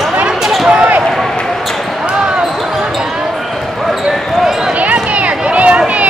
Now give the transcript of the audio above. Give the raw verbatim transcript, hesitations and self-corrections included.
Don't let him get a point. Oh, come on, guys. Get down there. Get down there.